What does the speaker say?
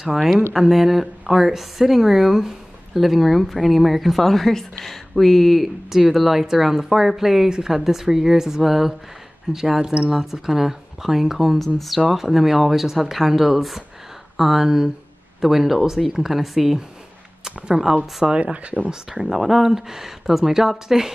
Time. And then in our sitting room, living room for any American followers, we do the lights around the fireplace. We've had this for years as well, and she adds in lots of kind of pine cones and stuff. And then we always just have candles on the window so you can kind of see from outside. Actually, I almost turned that one on. That was my job today.